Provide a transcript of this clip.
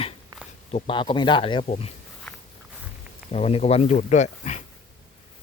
ตกปลาก็ไม่ได้เลยครับผม แต่วันนี้ก็วันหยุดด้วย